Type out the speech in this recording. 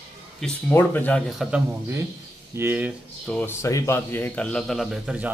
किस मोड़ पे जाके ख़त्म होंगी, ये तो सही बात यह है कि अल्लाह ताला बेहतर।